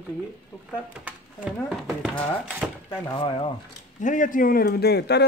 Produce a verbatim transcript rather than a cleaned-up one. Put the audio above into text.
저기 똑딱 하면은 이게 다 딱 나와요. 혈액 같은 경우는 여러분들 다른.